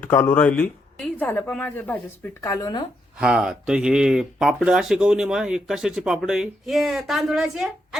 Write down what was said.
कालू राहिली. झालं पा माझ्या भाजीच पीठ कालवणं. हा, तर हे पापड असे काऊन आहे मा? हे कशाचे पापड आहे? हे तांदूळाचे.